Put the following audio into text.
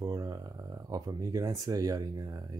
Of migrants here in.